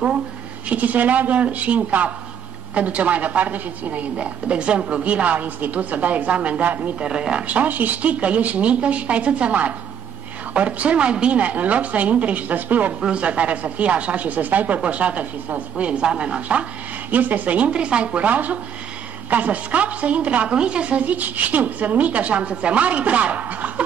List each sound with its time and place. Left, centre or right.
0.7 s a man's voice: right
7.0 s speech: centre
7.4 s a woman's voice: right
13.0 s a woman's voice: right